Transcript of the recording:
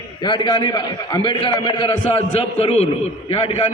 या ठिकाणी आंबेडकर आंबेडकर असा जप करून या ठिकाणी.